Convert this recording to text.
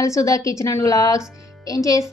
Sudha kitchen and vlogs. ఏం.